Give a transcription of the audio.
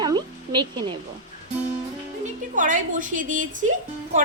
আমি মেখে নেব। একটি কড়াই বসিয়ে দিয়েছি।